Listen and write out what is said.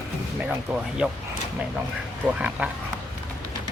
ไม่ต้องกลัวยก ไม่ต้องกลัวหักละ